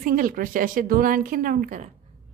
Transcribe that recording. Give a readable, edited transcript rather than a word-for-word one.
Single crochet असे दोन आणखीन राऊंड करा.